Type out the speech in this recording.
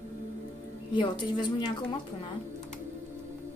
Jo, teď vezmu nějakou mapu, ne?